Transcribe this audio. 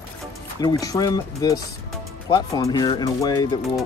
You know, we trim this platform here in a way that will